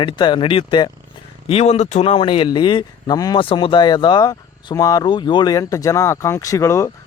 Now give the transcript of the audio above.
ನಡೆಯುತ್ತೆ. ಈ ಒಂದು ಚುನಾವಣೆಯಲ್ಲಿ ನಮ್ಮ ಸಮುದಾಯದ ಸುಮಾರು 7-8 ಜನ ಆಕಾಂಕ್ಷಿಗಳು.